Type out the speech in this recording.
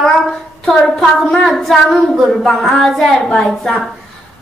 Torpağına canım qurban Azərbaycan.